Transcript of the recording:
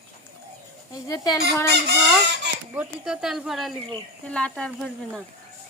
এই যে তেল ভরা লিব, বটি তো তেল ভরা লিব, তেল আটার ভরবে না।